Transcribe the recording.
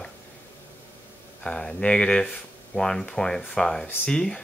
Negative 1.5 C.